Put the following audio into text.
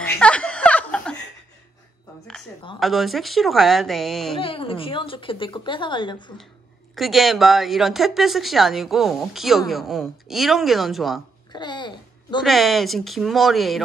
너무 섹시해. 아, 넌 섹시로 가야 돼. 그래, 근데 귀여운 척해. 내 거 뺏어가려고. 그게 막 이런 택배 섹시 아니고 귀여워, 귀여워. 이런 게 넌 좋아. 그래. 너는? 그래, 지금 긴 머리에 이런.